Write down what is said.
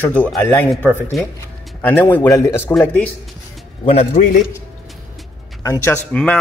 Sure to align it perfectly. And then we will a screw like this, we're gonna drill it and just mount.